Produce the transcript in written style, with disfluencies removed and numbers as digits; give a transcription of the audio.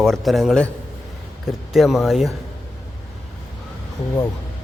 പ്രവർത്തനങ്ങൾ കൃത്യമായി.